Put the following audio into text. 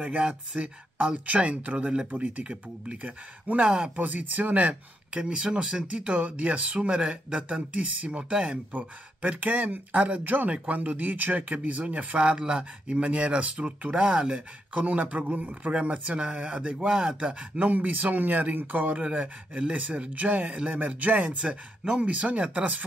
Ragazzi al centro delle politiche pubbliche. Una posizione che mi sono sentito di assumere da tantissimo tempo, perché ha ragione quando dice che bisogna farla in maniera strutturale, con una programmazione adeguata, non bisogna rincorrere le emergenze, non bisogna trasformare.